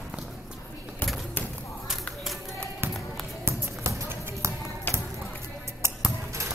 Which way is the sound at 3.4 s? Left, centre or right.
Right.